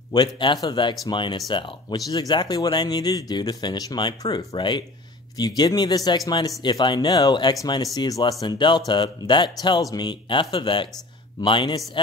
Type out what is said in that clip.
with f of x minus L, which is exactly what I needed to do to finish my proof, right? If you give me this x minus, if I know x minus c is less than delta, that tells me f of x minus